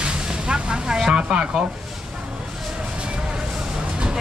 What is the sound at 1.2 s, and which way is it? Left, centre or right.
Speech, right.